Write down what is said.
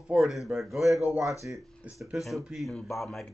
For this, bro. Go ahead, go watch it. It's the Pistol Pete. Him Bob.